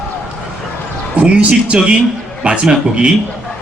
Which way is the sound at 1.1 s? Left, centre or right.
Right.